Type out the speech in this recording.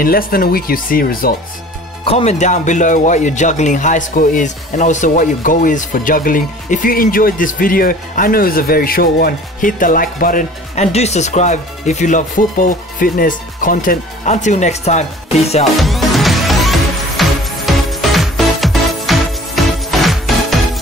In less than a week, you see results. Comment down below what your juggling high score is and also what your goal is for juggling. If you enjoyed this video, I know it's a very short one, hit the like button and do subscribe if you love football, fitness, content. Until next time, peace out.